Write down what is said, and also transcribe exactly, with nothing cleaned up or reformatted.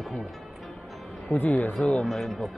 空了，估计也是我们不。